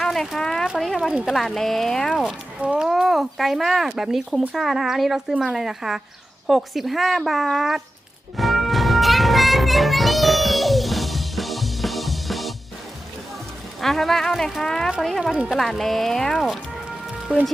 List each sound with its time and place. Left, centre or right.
0.0 s a sound: centre
0.9 s speech: centre
1.3 s speech: centre
2.6 s speech: right
2.8 s speech: centre
8.4 s music: centre
13.8 s speech: centre